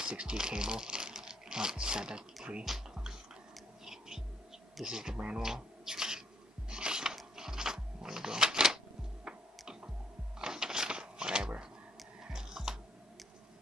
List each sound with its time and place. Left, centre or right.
0.0 s speech: right
2.6 s music: centre
3.8 s whispering: centre
4.8 s speech: centre
5.1 s speech: right
5.4 s rub: centre
6.7 s a sound: right
12.2 s music: centre